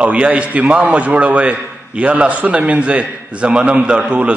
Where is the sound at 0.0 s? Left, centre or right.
Right.